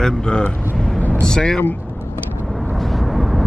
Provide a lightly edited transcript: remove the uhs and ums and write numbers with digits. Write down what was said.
And Sam.